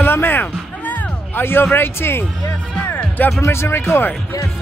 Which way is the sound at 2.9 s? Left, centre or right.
Left.